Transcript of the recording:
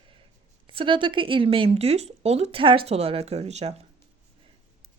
Sıradaki ilmeğim düz, onu ters olarak öreceğim.